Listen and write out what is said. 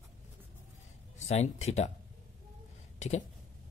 Sine theta, ठीक है।